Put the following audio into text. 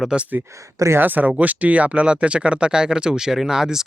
असते. तर ह्या सर्व गोष्टी आपल्याला त्याच्याकरता काय करायचं, हुशारीनं आधीच.